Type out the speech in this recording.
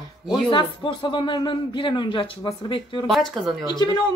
O yüzden spor salonlarının bir an önce açılmasını bekliyorum. Kaç kazanıyorum? 2010.